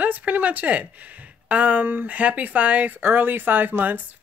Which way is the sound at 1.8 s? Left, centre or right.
Right.